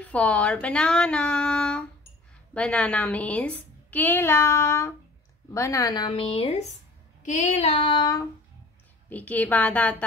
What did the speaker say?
For banana. Banana means केला। Banana means केला। B के बाद आता।